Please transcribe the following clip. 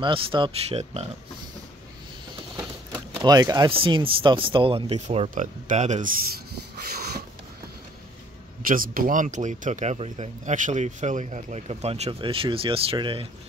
Messed up shit, man. Like, I've seen stuff stolen before, but that is just bluntly took everything. Actually, Philly had like a bunch of issues yesterday.